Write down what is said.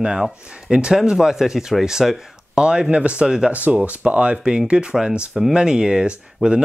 Now, in terms of I33, so I've never studied that source, but I've been good friends for many years with a